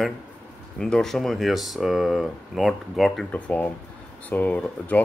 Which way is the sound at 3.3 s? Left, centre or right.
Centre.